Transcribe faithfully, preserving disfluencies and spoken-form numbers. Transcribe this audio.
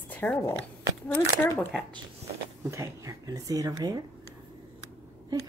Terrible. That was a terrible catch. Okay, here, gonna see it over here? There you go.